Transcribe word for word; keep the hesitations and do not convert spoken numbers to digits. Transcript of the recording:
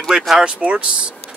Midway Power Sports.